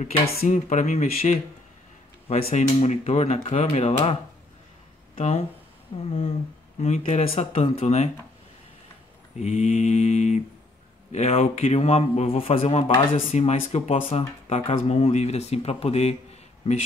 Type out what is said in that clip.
Porque assim, para mim mexer, vai sair no monitor, na câmera lá. Então, não interessa tanto, né? E eu queria eu vou fazer uma base assim, mais que eu possa estar com as mãos livres assim para poder mexer.